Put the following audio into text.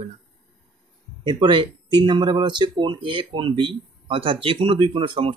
না। এরপরে 3 নম্বরে বলা হচ্ছে কোণ এ কোণ বি, অর্থাৎ যে কোনো দুই কোণের সমষ্টি।